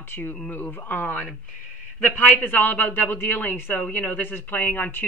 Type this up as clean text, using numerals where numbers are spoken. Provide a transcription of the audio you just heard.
To move on. The pipe is all about double dealing. So, you know, this is playing on two